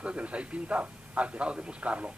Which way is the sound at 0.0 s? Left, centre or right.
Right.